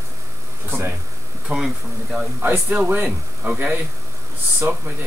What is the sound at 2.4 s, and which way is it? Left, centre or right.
Speech, right.